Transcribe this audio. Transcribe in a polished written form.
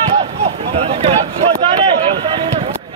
Come on, Danny!